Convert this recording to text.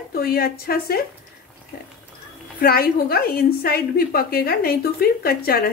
तो ये अच्छा से फ्राई होगा, इनसाइड भी पकेगा, नहीं तो फिर कच्चा रहे।